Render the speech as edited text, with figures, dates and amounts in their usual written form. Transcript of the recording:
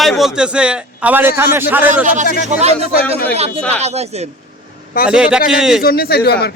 বলতেছে আবার এখানে সারের ওষুধ। তাহলে এটা কি?